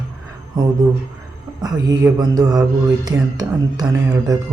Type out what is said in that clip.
ಹೌದು, ಹೀಗೆ ಬಂದು ಹಾಗೂ ಹೋಯ್ತು ಅಂತಾನೆ ಹೇಳಬೇಕು.